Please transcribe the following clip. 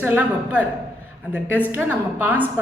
எல்லாம் வைப்பார். அந்த டெஸ்ட்டில் நம்ம பாஸ்.